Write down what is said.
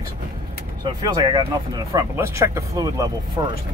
So it feels like I got nothing in the front, but let's check the fluid level first.